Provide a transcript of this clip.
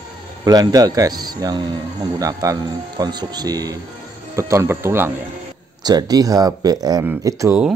Belanda guys yang menggunakan konstruksi beton bertulang ya. Jadi HBM itu